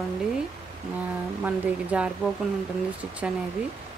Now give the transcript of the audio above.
మనది జారిపోకుండా ఉంటుంది స్టిచ్ అనేది.